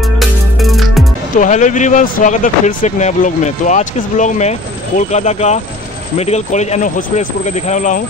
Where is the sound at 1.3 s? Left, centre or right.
Left.